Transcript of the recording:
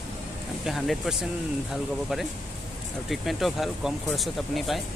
আপুনি 100% ভাল ক'ব পাৰে আৰু ট্ৰিটমেণ্টো ভাল, কম খৰচত আপুনি পায়।